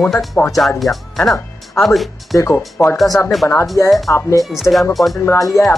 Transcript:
तक पहुंचा दिया, है ना। अब देखो, पॉडकास्ट आपने बना दिया है, आपने इंस्टाग्राम का कंटेंट बना लिया है,